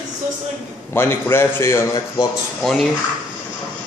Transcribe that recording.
Minecraft aí, ó, no Xbox One.